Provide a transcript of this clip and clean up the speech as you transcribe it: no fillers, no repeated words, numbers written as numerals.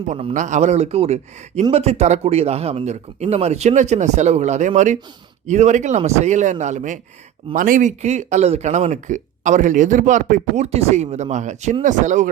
போனோம்னா அவர்களுக்கு ஒரு இன்பத்தை தரக்கூடியதாக அமைந்திருக்கும். இந்த மாதிரி சின்ன சின்ன செலவுகள். அதே மாதிரி இது வரைக்கும் நம்ம செய்யலைன்னாலுமே மனைவிக்கு அல்லது கணவனுக்கு அவர்கள் எதிர்பார்ப்பை பூர்த்தி செய்யும் விதமாக சின்ன செலவுகள்.